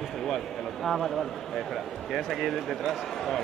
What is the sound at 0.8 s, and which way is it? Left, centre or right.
A man's voice, centre.